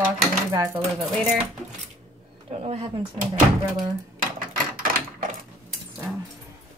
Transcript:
I'll be back a little bit later. Don't know what happened to my umbrella. So.